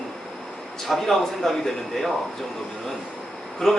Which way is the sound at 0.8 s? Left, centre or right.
Centre.